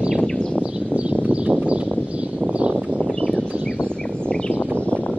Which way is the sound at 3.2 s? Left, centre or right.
Left.